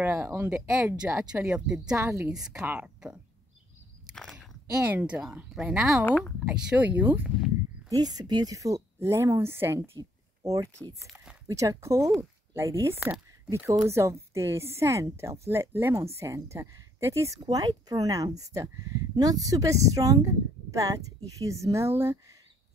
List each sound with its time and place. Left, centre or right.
0.0 s speech: right; by 2.0 s centre
2.0 s a woman's voice: right
2.2 s speech: centre
4.1 s chewing: centre
4.8 s speech: centre
5.2 s speech: centre
6.0 s speech: centre
6.4 s speech: centre
7.2 s a sound: centre
7.9 s speech: right
9.8 s a sound: right
11.4 s a woman's voice: right
17.4 s speech: right